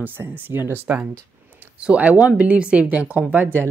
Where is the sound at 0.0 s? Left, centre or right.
Right.